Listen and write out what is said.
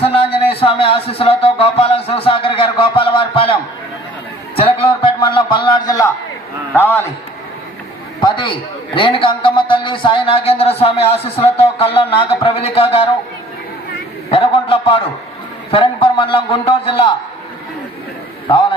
ఆంజనేయ స్వామి ఆశీస్సులతో గోపాల శివసాగర్ గారు, గోపాలవారిపాలెం, చిలకలూరుపేట మండలం, పల్నాడు జిల్లా రావాలి. 10 రేణుక అంకమ్మ తల్లి సాయి నాగేంద్ర స్వామి ఆశీస్సులతో కల్లం నాగ ప్రవళిక గారు, ఎర్రగుంట్లపాడు, ఫిరంగిపురం మండలం, గుంటూరు జిల్లా రావాలి.